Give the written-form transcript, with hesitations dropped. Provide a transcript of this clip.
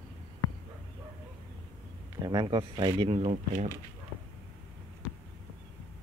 จากนั้นก็ใส่ดินลงไปครับ